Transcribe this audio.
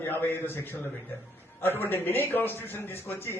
55 సెక్షన్లో పెట్టారు. అటువంటి మినీ కాన్స్టిట్యూషన్ తీసుకొచ్చి.